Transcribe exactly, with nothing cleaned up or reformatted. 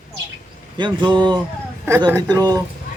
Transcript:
કેમ છો બધા મિત્રો?